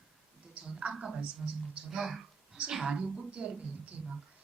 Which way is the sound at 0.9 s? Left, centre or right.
Centre.